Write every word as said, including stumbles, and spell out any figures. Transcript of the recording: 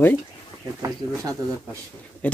ভাই? এর প্রাইস হলো সাত হাজার পাঁচশো।